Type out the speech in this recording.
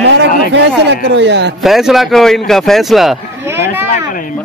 ہمارا کوئی فیصلہ کرو یار۔ فیصلہ کرو ان کا فیصلہ۔